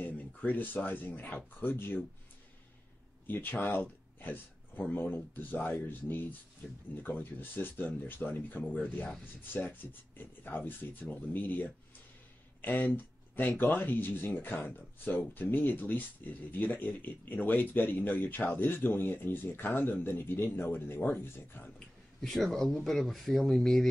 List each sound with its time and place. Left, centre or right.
0.0 s speech: left
3.3 s speech: left
21.7 s speech: centre